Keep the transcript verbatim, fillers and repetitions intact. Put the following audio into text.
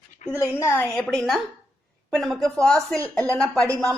இதில் என்ன எப்படின்னா, இப்போ நமக்கு ஃபாசில் இல்லைன்னா படிமம்.